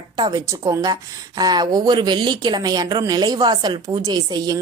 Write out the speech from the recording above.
வச்சுக்கோங்க. ஒவ்வொரு வெள்ளிக்கிழமை அன்றும் நிலைவாசல் பூஜை செய்யுங்க.